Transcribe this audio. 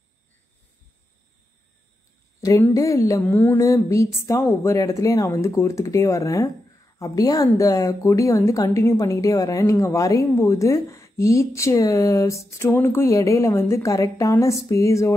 2 இல்லை 3 பீட்ஸ் தான் ஒவ்வொரு இடத்துலையும் நான் வந்து கோர்த்துக்கிட்டே வர்றேன். அப்படியே அந்த கொடியை வந்து கண்டினியூ பண்ணிக்கிட்டே வரேன். நீங்கள் வரையும் போது ஈச் ஸ்டோனுக்கும் இடையில வந்து கரெக்டான ஸ்பேஸோட.